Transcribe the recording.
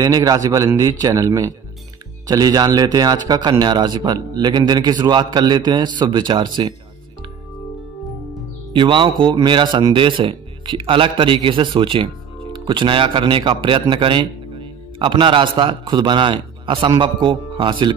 दैनिक राशिफल हिंदी चैनल में। चलिए जान लेते हैं आज का कन्या राशिफल, लेकिन दिन की शुरुआत कर लेते हैं शुभ विचार से। युवाओं को मेरा संदेश है कि अलग तरीके से सोचें, कुछ नया करने का प्रयत्न करें, अपना रास्ता खुद बनाएं, असंभव को हासिल।